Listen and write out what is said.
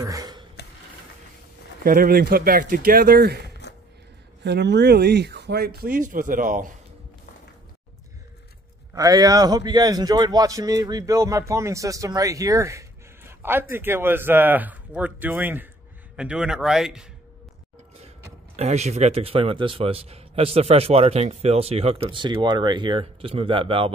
Got everything put back together, and I'm really quite pleased with it all. I hope you guys enjoyed watching me rebuild my plumbing system right here. I think it was worth doing and doing it right. I actually forgot to explain what this was. That's the fresh water tank fill, so you hooked up city water right here. Just move that valve.